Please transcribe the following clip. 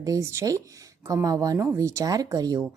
પરદેશ જઈ કમાવાનો વિચાર કર્યો.